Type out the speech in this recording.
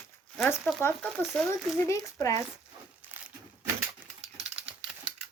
Розпаковка посилок з AliExpress.